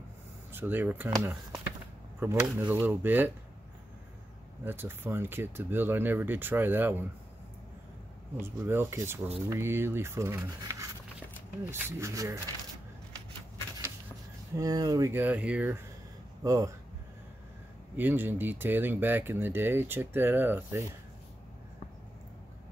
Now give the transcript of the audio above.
So they were kind of promoting it a little bit. That's a fun kit to build. I never did try that one. Those Revell kits were really fun. Let's see here. Yeah, what do we got here? Oh, engine detailing back in the day. Check that out. They